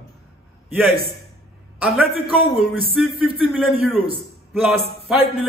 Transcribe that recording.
Yes, Atletico will receive €50 million plus 5 million.